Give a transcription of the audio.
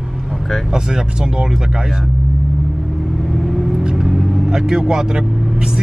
Ok. Ou seja, a pressão do óleo da caixa. Aqui o 4 é